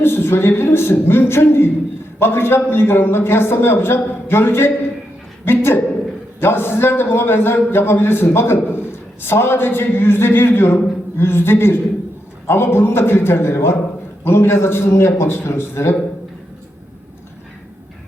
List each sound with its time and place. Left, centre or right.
0.0 s a man's voice: left